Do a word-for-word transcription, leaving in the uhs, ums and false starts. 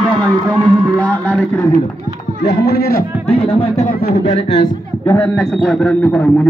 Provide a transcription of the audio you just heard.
Dooma ngi doomu Yundu laa laa ne Crazy la. Léegi xam nga lu ñuy def, di da may tegal foofu benn ins, jox leen next boy beneen micro bi mu.